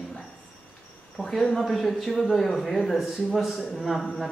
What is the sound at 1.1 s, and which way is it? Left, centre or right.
A man's voice, centre.